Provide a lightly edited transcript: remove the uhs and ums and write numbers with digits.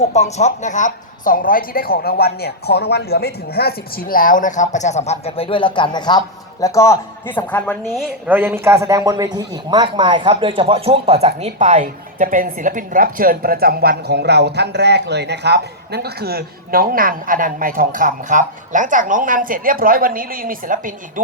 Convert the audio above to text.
คูปองช็อปนะครับ 200 ที่ได้ของรางวัลเนี่ย ของรางวัลเหลือไม่ถึง 50 ชิ้นแล้วนะครับ ประชาสัมพันธ์กันไว้ด้วยแล้วกันนะครับ แล้วก็ที่สำคัญวันนี้เรายังมีการแสดงบนเวทีอีกมากมายครับ โดยเฉพาะช่วงต่อจากนี้ไป จะเป็นศิลปินรับเชิญประจำวันของเราท่านแรกเลยนะครับ นั่นก็คือน้องนันอนันต์ไมทองคำครับ หลังจากน้องนันเสร็จเรียบร้อยวันนี้เรายังมีศิลปินอีกด้วย